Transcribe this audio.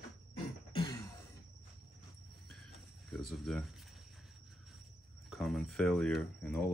Because of the common failure in all